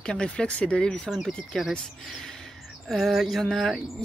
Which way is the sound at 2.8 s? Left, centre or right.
Centre.